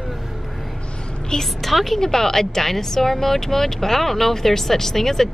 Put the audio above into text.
He's talking about a dinosaur Moj Moj, but I don't know if there's such thing as a